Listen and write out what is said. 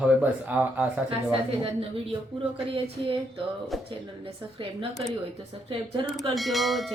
હવે બસ આ સાથે આ સાથે જ આજનો વિડીયો પૂરો કરીએ છીએ. તો ચેનલને સબસ્ક્રાઈબ ન કરી હોય તો સબસ્ક્રાઈબ જરૂર કરજો.